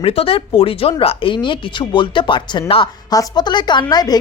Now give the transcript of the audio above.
মৃতদের পরিজনরা এই নিয়ে কিছু বলতে পারছেন না। হাসপাতালে কান্নায় ভেঙে।